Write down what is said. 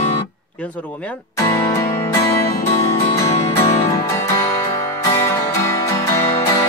연소로 보면.